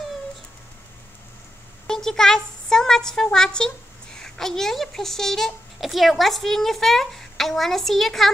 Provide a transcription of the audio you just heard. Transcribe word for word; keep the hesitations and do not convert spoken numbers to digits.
Thank you guys so much for watching. I really appreciate it. If you're at West Virginia Fur, I want to see your comments.